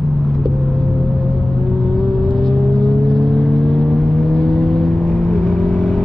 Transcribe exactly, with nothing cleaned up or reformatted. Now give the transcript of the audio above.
(no speech)